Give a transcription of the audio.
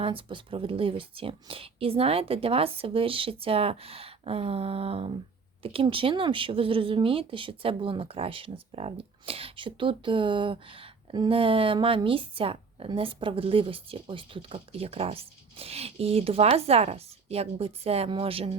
По справедливості. І знаєте, для вас це вирішиться таким чином, що ви зрозумієте, що це було на краще насправді. Що тут нема місця несправедливості, ось тут якраз. І до вас зараз, якби це може.